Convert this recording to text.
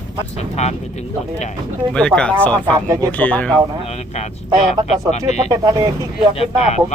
สถานไปถึงหัวใจ บรรยากาศสองฝั่งโอเคนะครับ บรรยากาศสุดยอด แต่มันจะสดชื่นถ้าเป็นทะเลขี้เกลือขึ้นหน้าผม